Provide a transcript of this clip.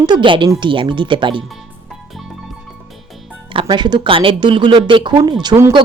কিন্তু গ্যারেন্টি আমি দিতে পারি। আপনারা শুধু কানের দুলগুলো দেখুন, ঝুমকো।